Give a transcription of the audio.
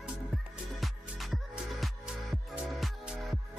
(no speech)